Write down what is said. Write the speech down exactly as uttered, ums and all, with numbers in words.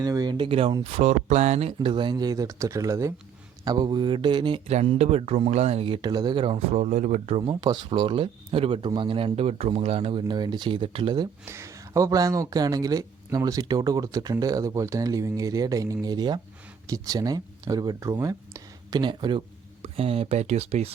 ഇതിന് വേണ്ടി ground floor plan design ചെയ്തെടുത്തിട്ടുള്ളത്. അപ്പോൾ വീടിന് രണ്ട് ബെഡ്റൂമുകളാണ് നൽകിയിട്ടുള്ളത്. ഗ്രൗണ്ട് ഫ്ലോറിൽ ഒരു ബെഡ്റൂമും ഫസ്റ്റ് ഫ്ലോറിൽ ഒരു ബെഡ്റൂമും, അങ്ങനെ രണ്ട് ബെഡ്റൂമുകളാണ് വീടിന് വേണ്ടി ചെയ്തിട്ടുള്ളത്. അപ്പോൾ പ്ലാൻ നോക്കുകയാണെങ്കിൽ നമ്മൾ സിറ്റ് ഔട്ട് കൊടുത്തിട്ടുണ്ട്. അതുപോലെ തന്നെ living area, dining area, kitchen, ഒരു ബെഡ്റൂം, പിന്നെ ഒരു പാറ്റിയോ സ്പേസ്.